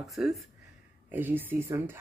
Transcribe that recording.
As you see some